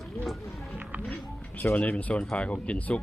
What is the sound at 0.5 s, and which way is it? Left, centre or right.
Music, centre.